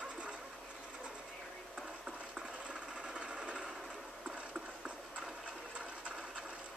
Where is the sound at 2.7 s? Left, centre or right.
Right.